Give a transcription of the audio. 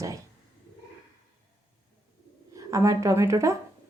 যায়। আমার টমেটোটা।